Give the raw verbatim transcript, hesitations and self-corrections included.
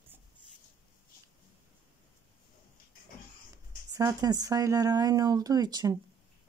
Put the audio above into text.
Zaten sayıları aynı olduğu için.